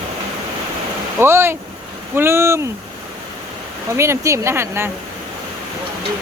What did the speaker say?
โอ้ย กูลืม บ่มีน้ำจิ้มนะหั่นนะ